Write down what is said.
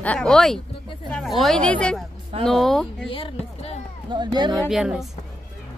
Ah, hoy. Hoy dicen. No. Viernes, creo. No, el viernes. No, el viernes.